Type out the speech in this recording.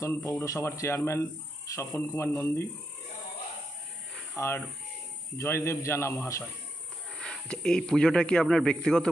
পৌরসভার চেয়ারম্যান স্বপন কুমার নন্দী আর জয়দেব জানা মহাশয়। আচ্ছা, এই পুজোটা কি আপনার ব্যক্তিগত?